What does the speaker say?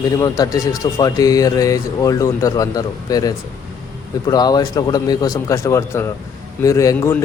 Minimum 36 to 40 year age old ఉంటారు అందరూ parents. ఇప్పుడు ఆ వయసులో కూడా మీకోసం కష్టపడుతున్నారు. మీరు యంగ్ ఉండి.